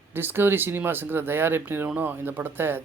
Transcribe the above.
Discovery சினிமாஸுங்கிற தயாரிப்பு நிறுவனம் இந்த படத்தை.